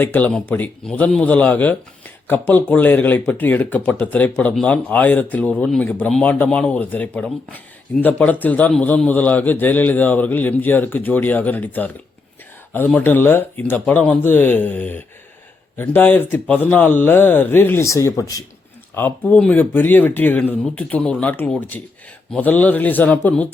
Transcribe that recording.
கதைக்களம் அப்படி. முதன் முதலாக கப்பல் கொள்ளையர்களை பற்றி எடுக்கப்பட்ட திரைப்படம் தான் ஆயிரத்தில் ஒருவன். மிக பிரம்மாண்டமான ஒரு திரைப்படம். இந்த படத்தில் தான் முதன் முதலாக ஜெயலலிதா அவர்கள் எம்ஜிஆருக்கு ஜோடியாக நடித்தார்கள். அது மட்டும் இல்லை, இந்த படம் 2014 ரீரிலீஸ் செய்யப்பட்டுச்சு. அப்பவும் மிகப்பெரிய வெற்றியை கண்டது. 190 நாட்கள் ஓடிச்சு. முதல்ல ரிலீஸ் ஆனப்போ.